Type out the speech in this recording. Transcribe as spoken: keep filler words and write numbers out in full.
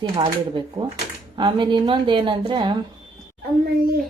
ಹಾಲಿಡಬೇಕು. ಆಮೇಲೆ ಇನ್ನೊಂದು ಏನಂದರೆ. ಆಮೇಲೆ.